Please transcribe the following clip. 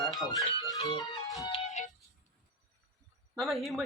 खाऊ शकता. ना ना ही.